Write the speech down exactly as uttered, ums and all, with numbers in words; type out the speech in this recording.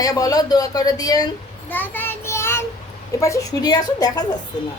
বলো দোয়া করে দিয়েন। এপাশে সরিয়ে আসো, দেখা যাচ্ছে না।